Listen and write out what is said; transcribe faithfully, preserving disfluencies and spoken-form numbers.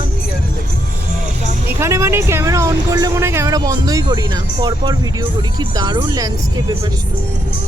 এখানে মানে camera on করলে মনে হয় ক্যামেরা বন্ধই করি না, পরপর ভিডিও করি। কি দারুণ ল্যান্ডস্কেপ এপাশটা।